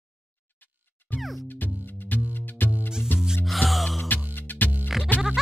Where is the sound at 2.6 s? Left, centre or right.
Left.